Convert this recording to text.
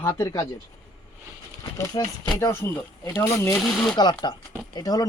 হাতের কাজের। তো ফ্রেন্ডস, এটাও সুন্দর। এটা হলো নেভি ব্লু কালারটা, এটা হলো।